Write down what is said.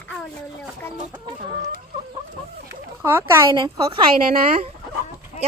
เอาเร็วๆก็รีบ ขอไก่หน่อยขอไข่หน่อยนะ